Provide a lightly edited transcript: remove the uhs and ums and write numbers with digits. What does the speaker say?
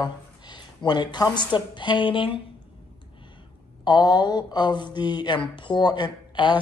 When it comes to painting, all of the important